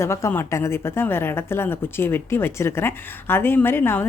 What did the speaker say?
செவக்க மாட்டேங்குது. இப்போ தான் வேறு இடத்துல அந்த குச்சியை வெட்டி வச்சுருக்கிறேன். அதே மாதிரி நான் வந்து.